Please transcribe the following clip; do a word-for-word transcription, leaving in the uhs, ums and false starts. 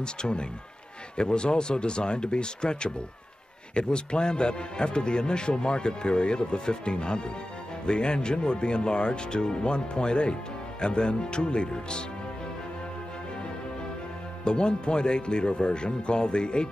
Tuning. It was also designed to be stretchable. It was planned that after the initial market period of the fifteen hundred, the engine would be enlarged to one point eight and then two liters. The one point eight liter version, called the